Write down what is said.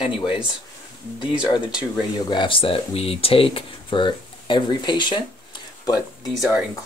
Anyways, these are the two radiographs that we take for every patient, but these are